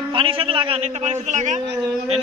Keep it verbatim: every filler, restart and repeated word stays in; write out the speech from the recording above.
পানির সাথে লাগা, নেটটা পানির সাথে লাগা।